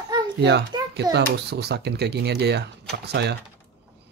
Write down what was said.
Ya, kita harus rusakin kayak gini aja ya, paksa ya.